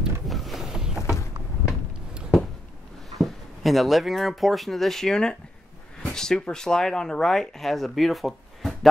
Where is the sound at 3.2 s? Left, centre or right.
Centre.